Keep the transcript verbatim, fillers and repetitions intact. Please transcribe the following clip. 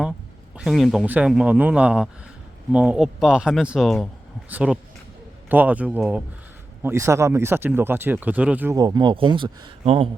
형님, 동생, 뭐 누나, 뭐 오빠 하면서 서로 도와주고, 어, 이사 가면 이삿짐도 같이 거들어주고, 뭐 공수 어.